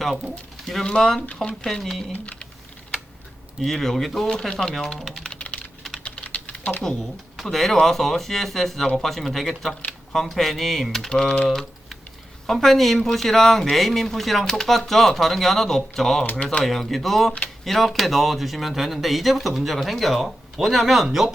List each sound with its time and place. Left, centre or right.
0.9 s speech: centre
3.6 s speech: centre
4.3 s speech: centre
5.3 s typing: left
7.3 s speech: centre
11.1 s speech: centre
11.4 s typing: centre
12.5 s speech: centre
16.4 s speech: left
16.6 s speech: centre